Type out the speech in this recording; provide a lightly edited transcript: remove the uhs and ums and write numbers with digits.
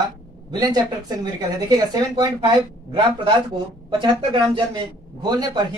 विलयन चैप्टर से न्यूमेरिकल है। देखिएगा 7.5 ग्राम पदार्थ को 75 ग्राम जल में घोलने पर।